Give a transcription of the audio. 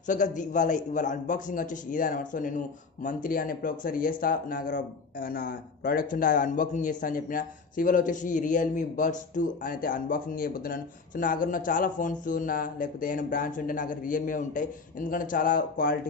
So ఇవాళ unboxing వచ్చేసి ఇదే అనమాట. సో నేను మంత్లీ అని ఎప్పుడో ఒకసారి చేస్తా, నా దగ్గర నా ప్రోడక్ట్స్ ఉంటే అన్బాక్సింగ్ చేస్తా అని చెప్పిన. సో ఇవాళ వచ్చేసి Realme Buds 2 అని అయితే అన్బాక్సింగ్ చేయబోతున్నాను. సో నా దగ్గర ఉన్న చాలా ఫోన్స్ ఉన్నా లేకపోతే ఏమైనా బ్రాండ్స్ ఉంటే నా దగ్గర రియల్మీ ఉంటాయి, ఎందుకంటే చాలా క్వాలిటీ.